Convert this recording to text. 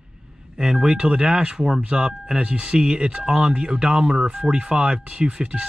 And wait till the dash warms up, and as you see, it's on the odometer 45,257.